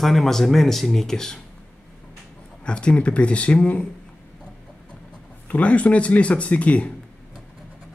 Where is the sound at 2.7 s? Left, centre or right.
Centre.